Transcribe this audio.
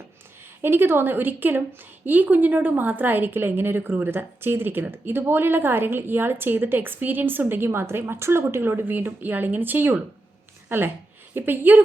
എനിക്ക് തോന്നുന്നു ഒരിക്കലും ഈ കുഞ്ഞിനോട് മാത്രമായിരിക്കില്ല ഇങ്ങനെ ഒരു ക്രൂരത ചെയ്തിരിക്കുന്നത്. ഇതുപോലെയുള്ള കാര്യങ്ങൾ ഇയാൾ ചെയ്തിട്ട് എക്സ്പീരിയൻസ് ഉണ്ടെങ്കിൽ മാത്രമേ മറ്റുള്ള കുട്ടികളോട് വീണ്ടും ഇയാളിങ്ങനെ ചെയ്യുള്ളൂ, അല്ലേ? ഇപ്പം ഈ ഒരു